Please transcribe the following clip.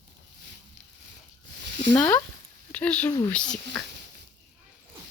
На, Рыжусик.